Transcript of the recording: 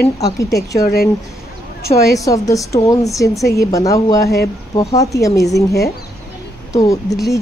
Architecture and choice of the stones जिनसे ये बना हुआ है बहुत ही अमेजिंग है। तो दिल्ली।